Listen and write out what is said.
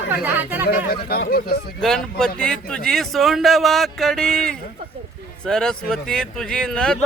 गणपती तुझी सोंड वाकडी, सरस्वती तुझी न.